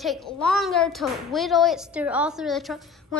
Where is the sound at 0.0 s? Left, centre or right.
Centre.